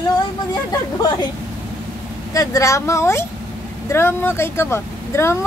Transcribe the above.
Luoy mo niya dagway. Ka drama oy. Drama kay ka ba? Drama.